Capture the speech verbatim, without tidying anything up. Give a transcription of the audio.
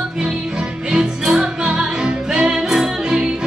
Me, it's not my family.